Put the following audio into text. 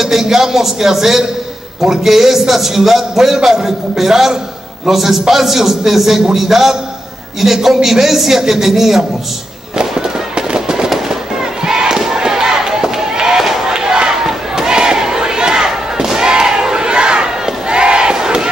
Tengamos que hacer porque esta ciudad vuelva a recuperar los espacios de seguridad y de convivencia que teníamos.